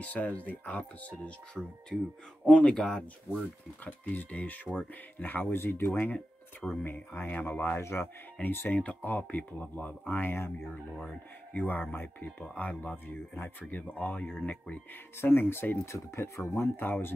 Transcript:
Says the opposite is true too. Only God's word can cut these days short. And how is he doing it? Through me. I am Elijah, and he's saying to all people of love, I am your Lord. You are my people. I love you, and I forgive all your iniquity. Sending Satan to the pit for 1,000